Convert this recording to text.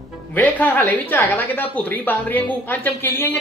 ویکھاں ہلے وی جھاکدا کداں بھوتری باندری وانگو آ چمکیلیاں۔